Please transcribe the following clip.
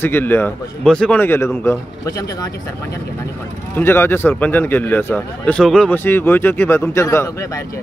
केल्ल्यो आहा. बसी कोणें केल्यो तुमकां? बशी आमच्या गांवच्या सरपंचान केला आनी कोण. तुमच्या गांवच्या सरपंचान केल्ल्यो आसा. ह्यो सगळ्यो बसी गोंयच्यो की तुमच्याच गांव? सगळे भायरचे.